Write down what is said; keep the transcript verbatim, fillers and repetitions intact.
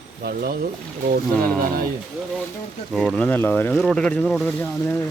വെള്ളം റോഡിന് നൽകാനായി. റോഡിന് നല്ല അത് റോഡ് കടിച്ചു, റോഡ് കടിച്ചു.